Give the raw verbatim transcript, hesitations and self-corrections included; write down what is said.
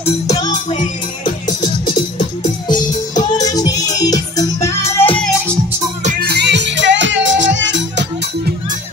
Nowhere. All I need is somebody who really cares.